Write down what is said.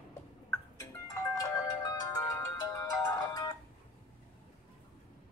(no speech)